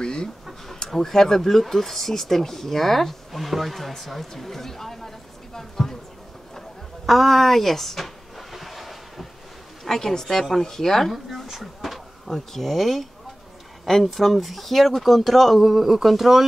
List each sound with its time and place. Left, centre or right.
0.0 s chicken: left
0.8 s speech: centre
7.1 s vehicle: centre
9.8 s speech: centre
11.5 s speech: centre
12.3 s speech: centre
15.6 s speech: centre